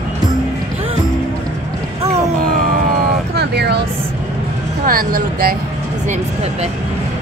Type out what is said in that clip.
Oh, come on, Barrels. Come on, little guy. His name's Pepe.